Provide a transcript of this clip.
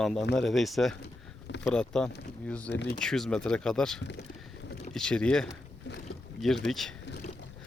Anda neredeyse Fırat'tan 150-200 metre kadar içeriye girdik.